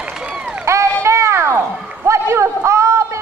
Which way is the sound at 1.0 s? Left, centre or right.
Right.